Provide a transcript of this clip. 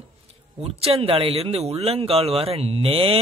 உச்சந்தலையிலிருந்து உள்ளங்கால் வர.